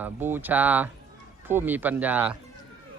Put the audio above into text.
บูชา ผู้มีปัญญา